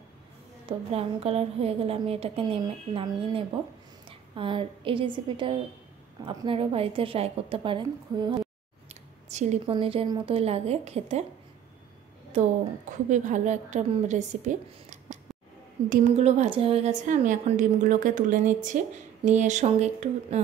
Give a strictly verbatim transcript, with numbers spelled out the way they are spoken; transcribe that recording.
তো brown colour হয়ে গেলে আমি এটাকে নেমে নামিয়ে নেব। আর এই রেসিপিটা আপনারা বাড়িতে ট্রাই করতে পারেন, খুবই ভালো, চিলি পনিরের মতোই লাগে খেতে। তো খুবই ভালো একটা রেসিপি। ডিমগুলো ভাজা হয়ে গেছে, আমি এখন ডিমগুলোকে তুলে নিচ্ছি। নিয়ে এর সঙ্গে একটু।